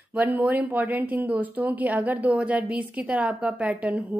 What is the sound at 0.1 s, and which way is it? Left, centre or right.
A woman's voice, centre.